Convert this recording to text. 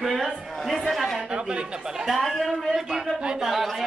Girls, listen attentively. Dahil real game na po tayo, ay